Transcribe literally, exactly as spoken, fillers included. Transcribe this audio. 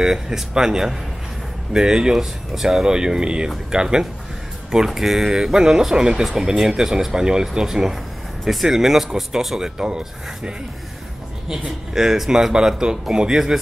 España, de ellos, o sea, Royum y el de Carmen, porque, bueno, no solamente es conveniente, son españoles, todo, sino es el menos costoso de todos. Sí. Es más barato, como diez veces.